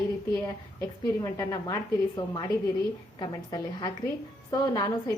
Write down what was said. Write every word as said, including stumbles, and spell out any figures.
ಈ ರೀತಿ ಎಕ್ಸ್ಪಿರಿಮೆಂಟನ್ನು ಮಾಡ್ತೀರಿ, ಸೊ ಮಾಡಿದ್ದೀರಿ, ಕಮೆಂಟ್ಸಲ್ಲಿ ಹಾಕ್ರಿ. ಸೊ ನಾನು ಸಹಿತ.